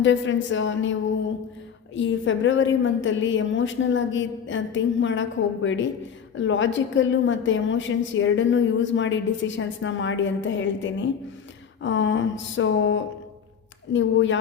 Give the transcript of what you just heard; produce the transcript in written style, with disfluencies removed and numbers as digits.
ಅಂದರೆ ಫ್ರೆಂಡ್ಸ್, ನೀವು ಈ ಫೆಬ್ರವರಿ ಮಂತಲ್ಲಿ ಎಮೋಷ್ನಲ್ ಆಗಿ ಥಿಂಕ್ ಮಾಡೋಕ್ಕೆ ಹೋಗಬೇಡಿ. ಲಾಜಿಕಲ್ಲು ಮತ್ತು ಎಮೋಷನ್ಸ್ ಎರಡನ್ನೂ ಯೂಸ್ ಮಾಡಿ ಡಿಸಿಷನ್ಸ್ನ ಮಾಡಿ ಅಂತ ಹೇಳ್ತೀನಿ. ಸೊ ನೀವು ಯಾವ